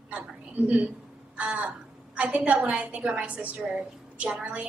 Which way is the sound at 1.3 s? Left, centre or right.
Right.